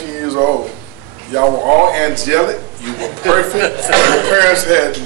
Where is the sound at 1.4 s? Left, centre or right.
Right.